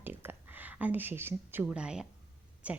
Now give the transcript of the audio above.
വെക്കുക. അതിനുശേഷം ചൂടായ.